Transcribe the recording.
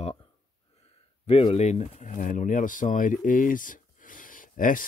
Vera Lynn, and on the other side is S.